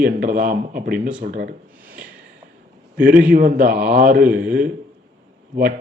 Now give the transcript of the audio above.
என்றதாம் அப்படின்னு சொல்கிறார். பெருகி வந்த ஆறு.